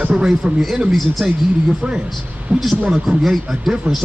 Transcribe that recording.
Separate from your enemies and take heed of your friends. We just want to create a difference.